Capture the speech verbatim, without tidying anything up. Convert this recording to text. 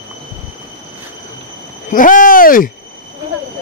Hey!